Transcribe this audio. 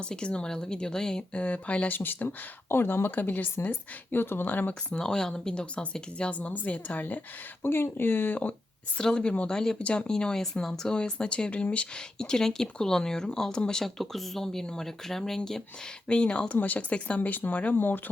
8 numaralı videoda paylaşmıştım. Oradan bakabilirsiniz. YouTube'un arama kısmına Oya Hanım 1098 yazmanız yeterli. Bugün sıralı bir model yapacağım. İğne oyasından tığ oyasına çevrilmiş. İki renk ip kullanıyorum. Altınbaşak 911 numara krem rengi ve yine Altınbaşak 85 numara mor.